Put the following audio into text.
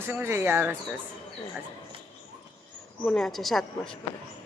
মাসে মাসে আর আসতে আসতে। মনে আছে 7 মাস পরে।